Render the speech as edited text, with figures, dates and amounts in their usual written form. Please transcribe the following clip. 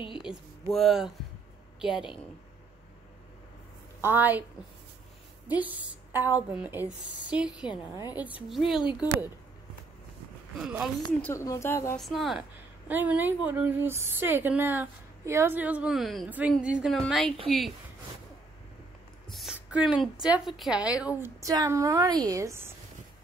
Is worth getting. This album is sick, you know. It's really good. I was listening to it with my dad last night, and even he thought it was sick, and now the Ozzy Osbourne thinks he's gonna make you scream and defecate. Oh, damn right he is.